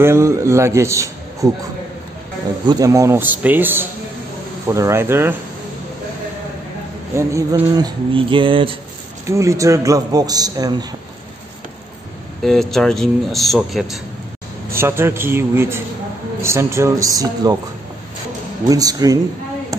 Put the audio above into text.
Dual luggage hook, a good amount of space for the rider, and even we get 2-liter glove box and a charging socket, shutter key with central seat lock, windscreen.